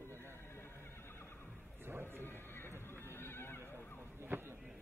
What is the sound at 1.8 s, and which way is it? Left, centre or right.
Speech, right.